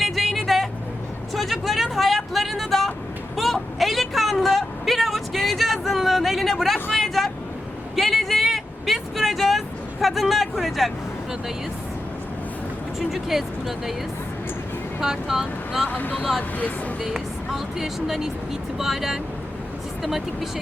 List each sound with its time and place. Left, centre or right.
0.0 s vehicle: centre
3.3 s a sound: centre
6.9 s vehicle: centre
13.0 s speech: centre
15.0 s speech: centre
15.9 s speech: left
17.0 s speech: centre